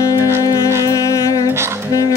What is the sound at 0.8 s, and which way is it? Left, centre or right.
Music, left.